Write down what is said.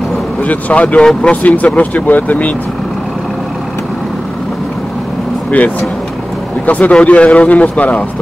Takže třeba do prosince prostě budete mít věci. Teďka se toho děje hrozně moc naráz.